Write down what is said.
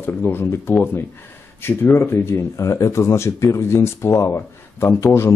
Должен быть плотный. Четвертый день, это значит первый день сплава. Там тоже.